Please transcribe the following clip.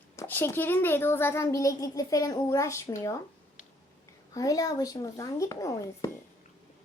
Şekerin de yedi. O zaten bileklikle falan uğraşmıyor. Hala başımızdan gitmiyor o ezgi.